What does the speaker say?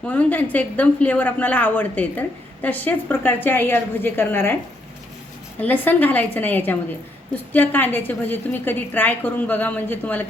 म्हणून त्यांचं एकदम फ्लेवर आपल्याला आवडते. तर तसेच प्रकारचे आई आज भजे करणार आहे. लसण घालायचं नाही याच्यामध्ये, नुसत्या कांद्याचे भजे तुम्ही कधी ट्राय करून बघा, म्हणजे तुम्हाला.